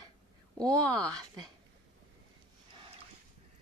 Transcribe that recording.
哇塞！